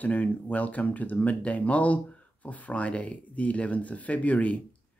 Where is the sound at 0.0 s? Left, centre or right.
Left.